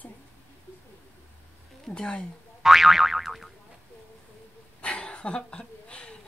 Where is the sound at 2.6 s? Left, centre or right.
Centre.